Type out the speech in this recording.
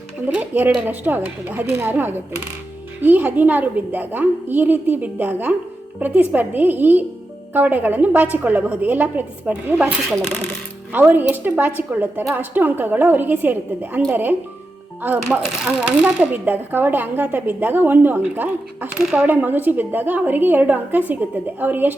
ಅಂದರೆ 2ರಷ್ಟು ಆಗುತ್ತದೆ, 16 ಆಗುತ್ತದೆ. ಈ 16 ಬಿದ್ದಾಗ, ಈ ರೀತಿ ಬಿದ್ದಾಗ ಪ್ರತಿಸ್ಪರ್ಧಿ ಈ ಕವಡೆಗಳನ್ನು ಬಾಚಿಕೊಳ್ಳಬಹುದು. ಎಲ್ಲ ಪ್ರತಿಸ್ಪರ್ಧಿಯು ಬಾಚಿಕೊಳ್ಳಬಹುದು. ಅವರು ಎಷ್ಟು ಬಾಚಿಕೊಳ್ಳುತ್ತಾರೋ ಅಷ್ಟು ಅಂಕಗಳು ಅವರಿಗೆ ಸೇರುತ್ತದೆ. ಅಂದರೆ ಅಂಗಾತ ಬಿದ್ದಾಗ, ಕವಡೆ ಅಂಗಾತ ಬಿದ್ದಾಗ 1 ಅಂಕ, ಅಷ್ಟು ಕವಡೆ ಮಗುಚಿ ಬಿದ್ದಾಗ ಅವರಿಗೆ 2 ಅಂಕ ಸಿಗುತ್ತದೆ. ಅವರು ಎಷ್ಟು.